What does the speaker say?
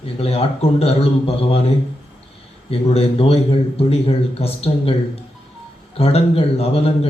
எங்களை ஆட்கொண்டு அருளும் பகவானே. எங்களுடைய நோய்கள், பிணிகள், கஷ்டங்கள், கடன்கள், அவலங்கள்.